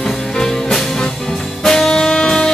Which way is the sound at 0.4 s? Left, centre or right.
Centre.